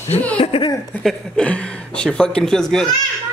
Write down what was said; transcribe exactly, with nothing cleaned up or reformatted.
She fucking feels good.